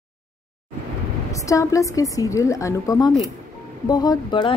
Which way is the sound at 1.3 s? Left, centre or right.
Centre.